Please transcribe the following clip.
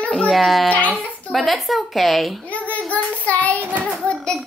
Yes. But that's okay. Look, I'm gonna hold the